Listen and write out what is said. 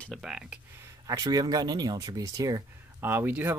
To the back. Actually, we haven't gotten any Ultra Beast here. We do have